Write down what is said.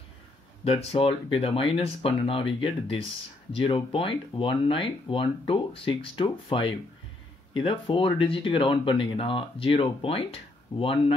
That's all. இப்போ இதை minus பண்ணுனா we get this 0.1912625. இதை 4 டிஜிட்டுக்கு ரவுண்ட் பண்ணிங்கன்னா 0.19.